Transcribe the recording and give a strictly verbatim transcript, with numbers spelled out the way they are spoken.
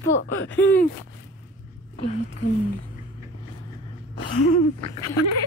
Po. Ingat ko.